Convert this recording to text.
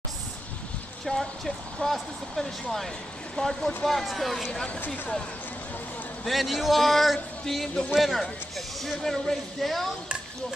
Crosses the finish line. Cardboard box, Cody, not the people. Then you are deemed the winner. We are going to race down. We'll